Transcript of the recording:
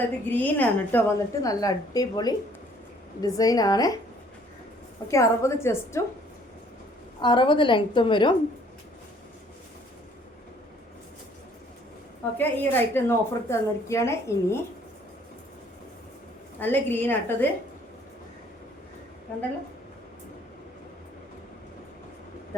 ഇത് ഗ്രീൻ ആണ് കേട്ടോ വന്നിട്ട്, നല്ല അടിപൊളി ഡിസൈനാണ്. ഓക്കെ, 60 ചെസ്റ്റും 60 ലെങ്ത്തും വരും. ഓക്കെ, ഈ റേറ്റ് ഒന്ന് ഓഫർ തന്നിരിക്കുകയാണ്. ഇനി നല്ല ഗ്രീൻ ആട്ടത്, കണ്ടല്ലോ.